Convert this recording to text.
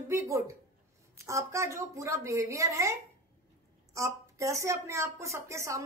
Be good. आपका जो पूरा बिहेवियर है, आप कैसे अपने आप को सबके सामने।